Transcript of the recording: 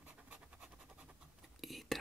Y